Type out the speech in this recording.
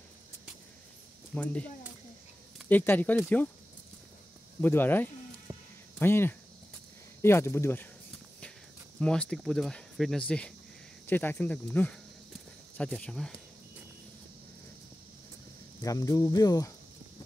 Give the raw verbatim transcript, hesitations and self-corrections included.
Monday एक तारिक कहिले थियो? बुधबार है? होइन होइन, ए हजुर बुधबार। म अस्तिको बुधबार वेडनेसडे चाहिँ आएको थिएँ नि त घुम्नु साथीहरूसँग। घाम डुब्यो।